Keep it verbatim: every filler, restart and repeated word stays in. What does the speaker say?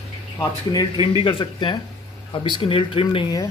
आप इसकी nail trim भी कर सकते हैं। अब इसकी नेल ट्रिम नहीं है।